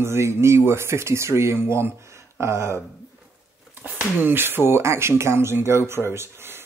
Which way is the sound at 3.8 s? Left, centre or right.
Right.